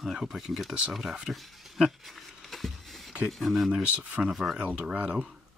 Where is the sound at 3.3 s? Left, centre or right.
Centre.